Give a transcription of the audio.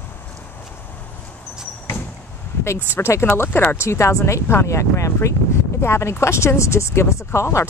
Thanks for taking a look at our 2008 Pontiac Grand Prix. If you have any questions, just give us a call. Our